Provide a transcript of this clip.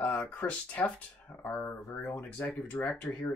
Chris Tefft, our very own executive director here